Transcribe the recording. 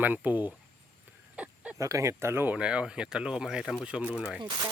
มันปู แล้วก็เห็ดตะโล่ไหนเอาเห็ดตะโล่มาให้ท่านผู้ชมดูหน่อย เห็ดตะ